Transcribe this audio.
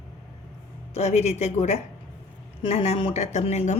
તો આવી રીતે ગોળા નાના મોટા તમને ગમે.